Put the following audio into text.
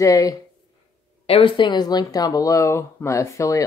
Everything is linked down below. My affiliate